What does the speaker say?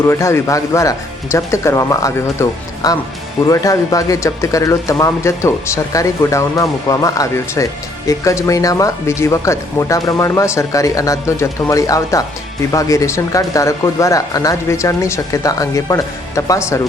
પુરવઠા વિભાગ દ્વારા જપ્ત કરવામાં આવ્યો હતો. આમ પુરવઠા વિભાગે જપ્ત કરેલો તમામ જથ્થો સરકારી ગોડાઉનમાં મૂકવામાં આવ્યો છે. એક જ મહિનામાં બીજી વખત મોટા પ્રમાણમાં સરકારી અનાજનો જથ્થો મળી આવતા વિભાગે રેશન કાર્ડ ધારકો દ્વારા અનાજ વેચાણની શક્યતા અંગે પણ તપાસ શરૂ.